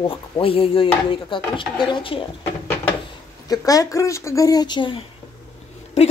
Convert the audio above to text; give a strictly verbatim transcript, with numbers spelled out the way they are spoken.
Ох, ой-ой-ой-ой, какая крышка горячая. Какая крышка горячая.